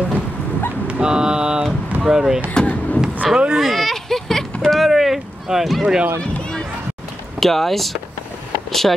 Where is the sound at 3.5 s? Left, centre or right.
Centre.